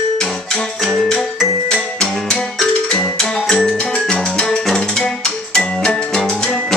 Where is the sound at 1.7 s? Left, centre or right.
Centre.